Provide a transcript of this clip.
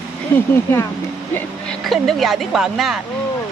ขึ้นทุกอย่างที่ขวางหน้า โอ้